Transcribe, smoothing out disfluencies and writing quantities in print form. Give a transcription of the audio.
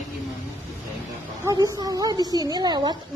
Gimana sih, saya nggak paham. Tadi saya di sini lewat.